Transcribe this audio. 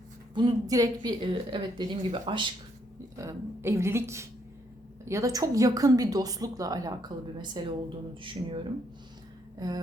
Bunu direkt bir evet dediğim gibi aşk, evlilik ya da çok yakın bir dostlukla alakalı bir mesele olduğunu düşünüyorum.